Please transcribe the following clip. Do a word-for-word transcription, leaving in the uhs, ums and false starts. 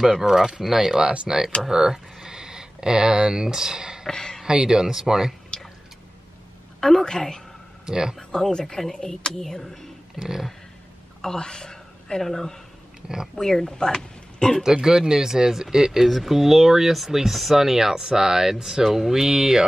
Bit of a rough night last night for her. And how you doing this morning? I'm okay. Yeah. My lungs are kind of achy and yeah. off. I don't know. Yeah. Weird, but the good news is it is gloriously sunny outside, so we